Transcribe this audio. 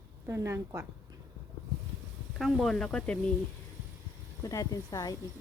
ต้นนางกวัก ข้างบนเราก็จะมี คุณนายตื่นสายอีก